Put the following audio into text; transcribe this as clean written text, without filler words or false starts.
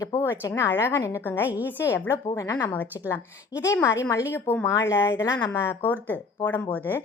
பூ வச்சிங்கன்னா அழகாக நின்றுக்குங்க. ஈஸியாக எவ்வளோ பூ வேணாலும் நம்ம வச்சுக்கலாம். இதே மாதிரி மல்லிகைப்பூ மாலை இதெல்லாம் நம்ம கோர்த்து போடும்போது.